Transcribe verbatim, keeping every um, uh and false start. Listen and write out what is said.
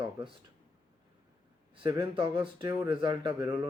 August. Seventh অগস্টেও রেজাল্টটা বেরোলো।